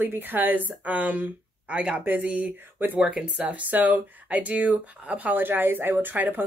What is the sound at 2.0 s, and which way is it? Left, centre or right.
Speech, right.